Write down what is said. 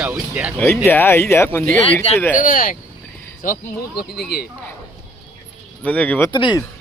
এই দেখ, এই দেখ কোন দিকে ভিড়ছে দেখ। সব মুখ ওইদিকে। বলে কি বত্রিশ।